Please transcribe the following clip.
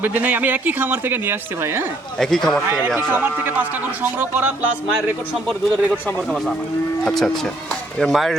নেই, আমি একই খামার থেকে নিয়ে আসছি ভাই। হ্যাঁ, একই খামার থেকে নিয়ে আসা। একই খামার থেকে পাঁচটা গরু সংগ্রহ করা, প্লাস মায়ের রেকর্ড সম্পর্কে, দুধের রেকর্ড সম্পর্কে আমার জানা। আচ্ছা আচ্ছা, এর মায়ের।